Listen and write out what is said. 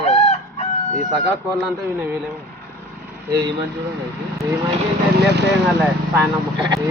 ఈ సకల కోళ్ళు అంటే వీలేము. ఈ మంచి కూడా. ఈ మంచి లేపితే ఏం కాలే సాయనమ్మ.